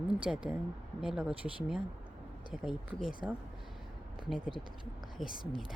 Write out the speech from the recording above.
문자든 연락을 주시면 제가 이쁘게 해서 보내드리도록 하겠습니다.